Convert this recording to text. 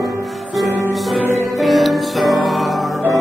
Since sick in sorrow.